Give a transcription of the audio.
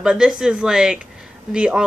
But this is like the